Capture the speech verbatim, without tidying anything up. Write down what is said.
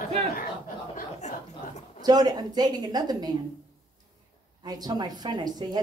So I'm dating another man. I told my friend, I said, he has.